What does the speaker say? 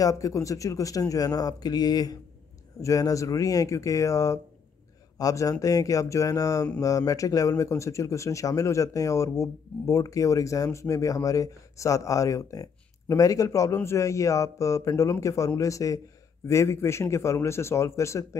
आपके conceptual question जो है ना आपके लिए जो है ना ज़रूरी हैं, क्योंकि आप जानते हैं कि अब जो है ना मैट्रिक लेवल में कॉन्सेप्चुअल क्वेश्चन शामिल हो जाते हैं और वो बोर्ड के और एग्ज़ाम्स में भी हमारे साथ आ रहे होते हैं। न्यूमेरिकल प्रॉब्लम्स जो है ये आप पेंडुलम के फार्मूले से, वेव इक्वेशन के फार्मूले से सॉल्व कर सकते हैं।